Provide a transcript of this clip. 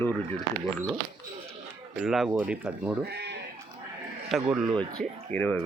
జుడికి గొర్రెలు, పిల్లా గోరి 13, కొత్త గొర్రెలు వచ్చి 20.